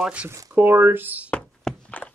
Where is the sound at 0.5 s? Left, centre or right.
Right.